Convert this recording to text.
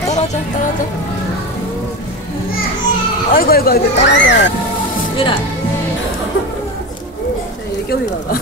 떨어져, 떨어져. 아이고, 아이고, 아이고, 떨어져. 유라. 자, 예겸이 봐봐.